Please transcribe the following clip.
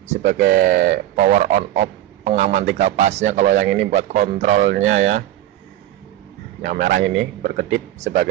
sebagai power on off pengaman 3 pasnya. Kalau yang ini buat kontrolnya ya. Yang merah ini berkedip sebagai